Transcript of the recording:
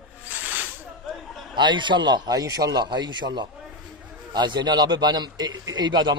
Ha inşallah, ha inşallah, ha inşallah. Ha Zeynel abi benim iyi bir adam.